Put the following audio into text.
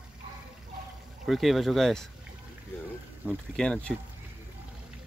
Por que vai jogar essa? Pequeno. Muito pequena? Tipo.